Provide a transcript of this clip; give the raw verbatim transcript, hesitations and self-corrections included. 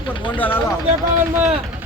એકાવનમાં.